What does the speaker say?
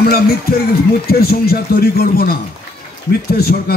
আমরা মিথ্যের সংসার তৈরি করব না, মিথ্যের সরকার।